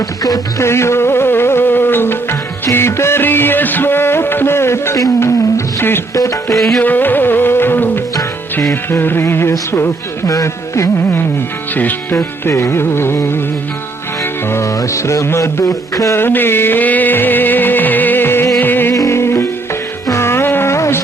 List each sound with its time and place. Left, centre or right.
0.6 s music: left
6.1 s music: left
6.6 s music: centre
6.8 s music: left
10.2 s speech: left
11.7 s music: left
12.5 s music: left
14.8 s music: left
16.1 s music: left
18.9 s music: left
20.1 s a sound: left